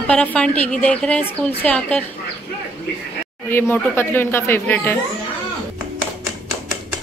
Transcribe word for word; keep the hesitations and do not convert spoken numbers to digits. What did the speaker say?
पर अफान टीवी देख रहे हैं स्कूल से आकर, और ये मोटू पतलू इनका फेवरेट है।